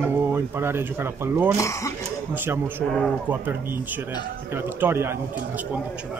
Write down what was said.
Imparare a giocare a pallone, non siamo solo qua per vincere, perché la vittoria è inutile nascondercela.